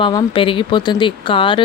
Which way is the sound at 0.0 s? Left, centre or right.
Centre.